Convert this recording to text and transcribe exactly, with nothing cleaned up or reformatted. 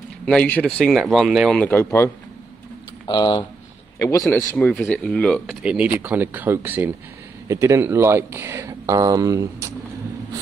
Now you should have seen that run there on the GoPro. Uh, it wasn't as smooth as it looked. It needed kind of coaxing. It didn't like um,